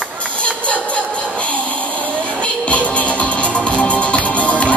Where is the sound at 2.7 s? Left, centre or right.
Left.